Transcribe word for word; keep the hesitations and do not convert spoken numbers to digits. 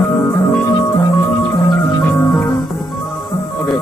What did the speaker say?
Oke.